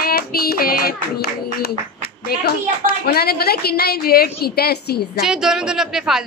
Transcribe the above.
Happy happy. देखो, उन्होंने पता कितना ही वेट किया इस चीज का। दोनों दोनों अपने फादर।